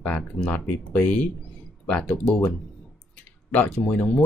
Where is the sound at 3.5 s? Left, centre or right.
Left.